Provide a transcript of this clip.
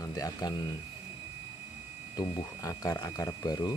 Nanti akan tumbuh akar-akar baru.